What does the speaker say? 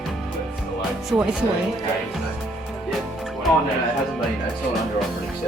สวยสวย Oh no, it hasn't been. It's not under offer and acceptance.